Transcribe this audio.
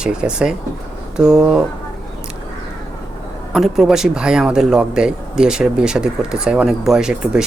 ঠিক আছে। তো অনেক প্রবাসী ভাই আমাদের লক দেয়, দিয়ে সেরে বিয়ে শাদী করতে চায়, অনেক বয়স একটু বেশি।